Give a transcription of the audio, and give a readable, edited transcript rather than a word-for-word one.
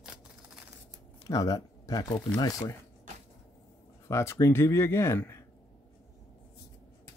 Now that pack opened nicely. Flat screen TV again.